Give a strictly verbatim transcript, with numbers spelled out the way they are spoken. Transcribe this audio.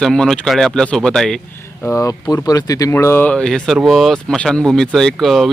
मनोज काळे आपल्यासोबत आहे. अ, पूर परिस्थितीमुळं हे सर्व स्मशानभूमीचं एक अ,